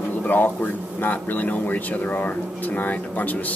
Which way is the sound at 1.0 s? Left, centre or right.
Left.